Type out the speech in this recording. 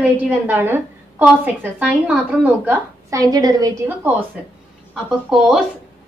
Derivative എന്താണ്? Cos x. Sign മാത്രം നോക്കുക, സൈന്റെ ഡെറിവേറ്റീവ് കോസ്. അപ്പൊ കോസ്.